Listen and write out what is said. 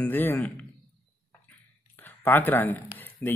வந்து பார்க்குறாங்க. இந்த.